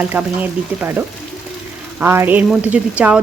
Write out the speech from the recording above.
হালকা ভেঙে দিতে পারো। আর এর মধ্যে যদি চাও।